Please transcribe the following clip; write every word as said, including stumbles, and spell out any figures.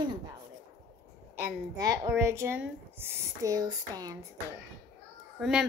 About it. And that origin still stands there. Remember.